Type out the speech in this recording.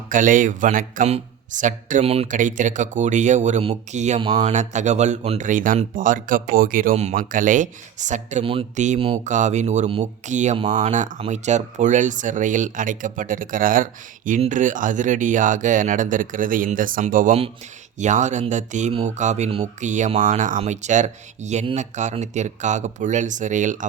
மக்களே வணக்கம். சற்று முன் கிடைத்திருக்கக்கூடிய ஒரு முக்கியமான தகவல் ஒன்றை தான் பார்க்க போகிறோம் மக்களே. சற்று முன் திமுகவின் ஒரு முக்கியமான அமைச்சர் புழல் சிறையில் அடைக்கப்பட்டிருக்கிறார். இன்று அதிரடியாக நடந்திருக்கிறது இந்த சம்பவம். யார் அந்த திமுகவின் முக்கியமான அமைச்சர், என்ன காரணத்திற்காக புழல் சிறையில்?